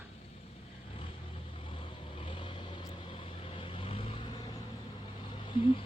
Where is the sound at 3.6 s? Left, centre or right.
Left.